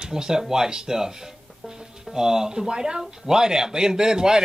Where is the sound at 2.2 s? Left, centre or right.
Centre.